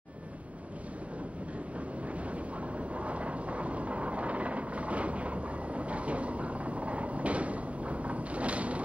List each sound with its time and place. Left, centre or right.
2.9 s train: right